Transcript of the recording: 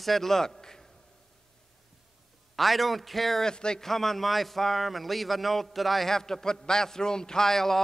Said, look, I don't care if they come on my farm and leave a note that I have to put bathroom tile.